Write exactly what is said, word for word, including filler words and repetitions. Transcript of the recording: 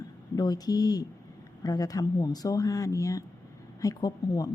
โดยที่ เราจะทำห่วงโซ่ห้านี้ ให้ครบห่วง